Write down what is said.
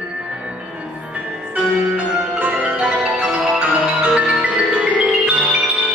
(no speech)